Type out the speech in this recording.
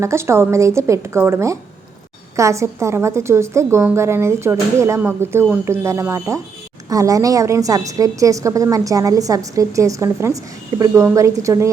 Stove మీద అయితే పెట్టుకోవడమే. కాసేపు తర్వాత చూస్తే గోంగూర అనేది చూడండి ఇలా మగ్గుతూ ఉంటుందన్నమాట. అలానే ఎవరైనా సబ్స్క్రైబ్ చేసుకోకపోతే మన ఛానల్ని సబ్స్క్రైబ్ చేసుకోండి ఫ్రెండ్స్. ఇప్పుడు గోంగూర అయితే చూడండి.